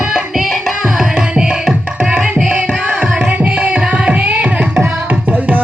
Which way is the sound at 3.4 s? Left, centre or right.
Centre.